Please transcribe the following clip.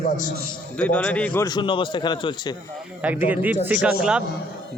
দুই দলেরই গোল শূন্য অবস্থায় খেলা চলছে। একদিকে দীপশিখা ক্লাব।